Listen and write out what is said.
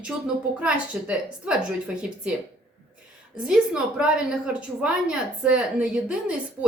Відчутно покращити, стверджують фахівці. Звісно, правильне харчування – це не єдиний спосіб.